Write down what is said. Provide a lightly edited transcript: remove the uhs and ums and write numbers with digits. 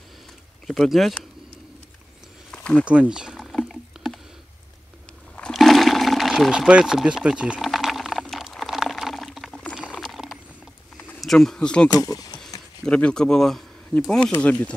Приподнять, наклонить. Все высыпается без потерь. Причем заслонка дробилка была не полностью забита.